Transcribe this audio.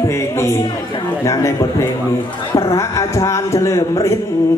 เพลงนี้นะในบทเพลงนี้ พระอาจารย์เฉลิมฤทธิ์